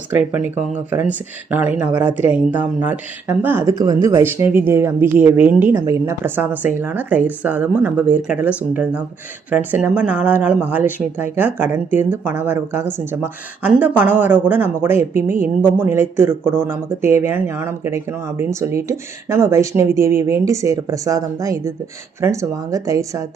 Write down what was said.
Subscribe பண்ணிக்கோங்க friends. நாளை நவராத்திரி 5ஆம் நாள். நம்ம அதுக்கு வந்து வைஷ்ணவி தேவி அம்பிகையை வேண்டி நம்ம என்ன பிரசாதம் செய்யலாம்னா தயிர் சாதமும் நம்ம வேர்க்கடலை சுண்டல் தான் ஃப்ரெண்ட்ஸ். நம்ம 4வது நாள் மகாலட்சுமி தாய்க்காக கடன் தீர்ந்து பண வரவுக்காக செஞ்சோமா, அந்த பண வரவு கூட நம்ம கூட எப்பயுமே இன்பமும் நிலைத்து இருக்கணும், நமக்கு தேவையான ஞானம் கிடைக்கணும் அப்படின்னு சொல்லிட்டு நம்ம வைஷ்ணவி தேவியை வேண்டி செய்கிற பிரசாதம் தான் இது ஃப்ரெண்ட்ஸ். வாங்க தயிர் சாதத்தை.